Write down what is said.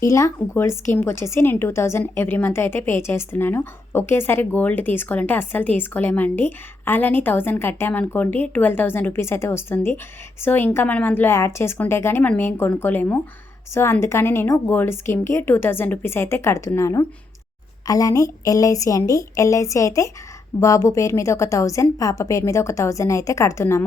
ఇలా గోల్డ్ స్కీమ్కి వచ్చేసి నేను 2000 ఎవ్రీ మంత్ అయితే పే చేస్తున్నాను. ఒకేసారి గోల్డ్ తీసుకోవాలంటే అస్సలు తీసుకోలేమండి. అలానే 1000 కట్టామనుకోండి, 12,000 రూపీస్ అయితే వస్తుంది. సో ఇంకా మనం అందులో యాడ్ చేసుకుంటే కానీ మనం ఏం కొనుక్కోలేము. సో అందుకని నేను గోల్డ్ స్కీమ్కి 2000 రూపీస్ అయితే కడుతున్నాను. అలానే ఎల్ఐసి అండి. ఎల్ఐసి అయితే బాబు పేరు మీద ఒక 1000, పాప పేరు మీద ఒక 1000 అయితే కడుతున్నాము.